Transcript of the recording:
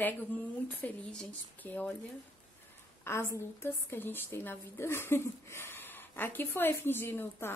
Pego muito feliz, gente, porque olha as lutas que a gente tem na vida. Aqui foi fingindo tá.